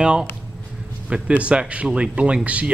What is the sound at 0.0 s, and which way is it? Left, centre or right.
Speech, centre.